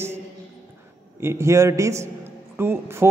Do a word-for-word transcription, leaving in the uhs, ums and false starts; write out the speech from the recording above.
Here it is two four.